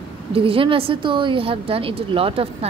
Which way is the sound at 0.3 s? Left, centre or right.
Right.